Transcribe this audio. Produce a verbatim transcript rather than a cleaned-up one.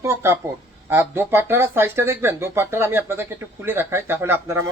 কাপড়। আর দোপাট্টার সাইজটা দেখবেন, দোপাট্টার আমি আপনাদেরকে একটু খুলে দেখাই, তাহলে আপনারা।